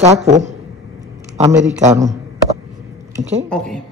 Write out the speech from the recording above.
Caco americano. Ok.